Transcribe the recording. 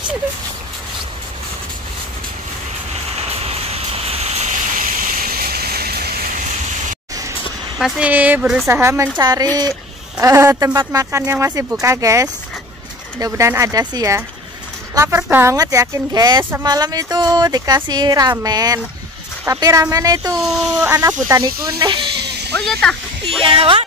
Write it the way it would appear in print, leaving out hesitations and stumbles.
Masih berusaha mencari tempat makan yang masih buka, guys. Mudah-mudahan ada sih ya. Lapar banget yakin, guys. Semalam itu dikasih ramen. Tapi ramennya itu anak butaniku nih. Oh iya tah? Iya, Wak.